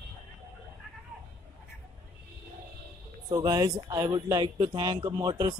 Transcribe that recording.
So guys, I would like to thank Motor.